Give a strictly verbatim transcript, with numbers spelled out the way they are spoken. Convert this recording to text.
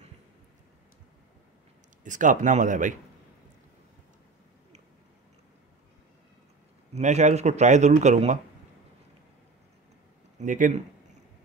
इसका अपना मज़ा है भाई। मैं शायद उसको ट्राई ज़रूर करूँगा, लेकिन।